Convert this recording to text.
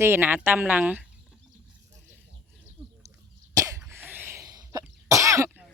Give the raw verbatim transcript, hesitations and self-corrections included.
หนาตามหลัง